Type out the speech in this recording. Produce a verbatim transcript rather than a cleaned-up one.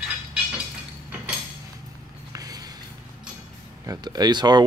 Got the Ace Hardware.